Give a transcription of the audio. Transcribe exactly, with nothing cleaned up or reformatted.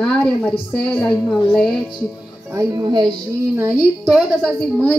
A Maricélia, a irmã Lete, a irmã Regina e todas as irmãs.